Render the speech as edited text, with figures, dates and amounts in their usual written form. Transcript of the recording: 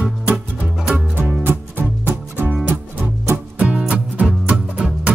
(no speech)